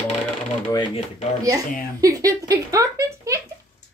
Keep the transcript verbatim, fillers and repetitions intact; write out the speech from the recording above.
I'm gonna go ahead and get the garbage Yeah. can. You get the garbage can.